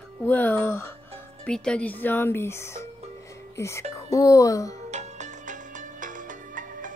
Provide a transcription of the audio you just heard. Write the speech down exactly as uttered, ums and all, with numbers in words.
Well, beat the zombies is cool.